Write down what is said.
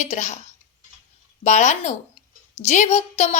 राहा. बाळांनो, जे भक्त.